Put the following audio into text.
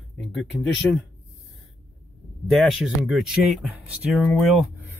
In good condition. Dash is in good shape. Steering wheel.